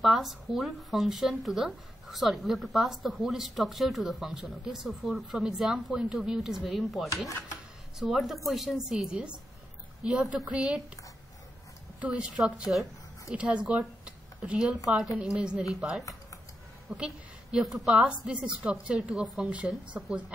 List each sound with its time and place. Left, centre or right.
0.0 s a woman's voice: centre
12.0 s a woman's voice: centre
13.7 s a sound: centre
15.2 s a woman's voice: centre